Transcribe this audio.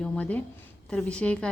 व्हिडिओमध्ये. तर विषय काय?